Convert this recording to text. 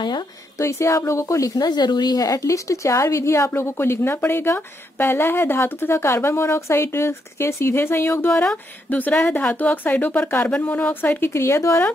तो इसे आप लोगों को लिखना जरूरी है। एटलीस्ट 4 विधि आप लोगों को लिखना पड़ेगा। पहला है धातु तथा कार्बन मोनोऑक्साइड के सीधे संयोग द्वारा, दूसरा है धातु ऑक्साइडों पर कार्बन मोनोऑक्साइड की क्रिया द्वारा।